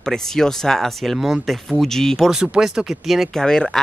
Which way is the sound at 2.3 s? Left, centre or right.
Centre.